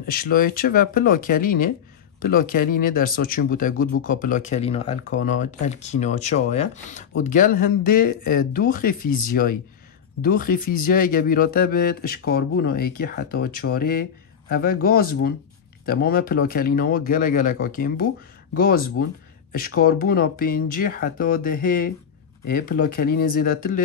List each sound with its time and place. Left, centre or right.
0.0 s speech: left